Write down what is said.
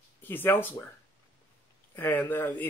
He's elsewhere. And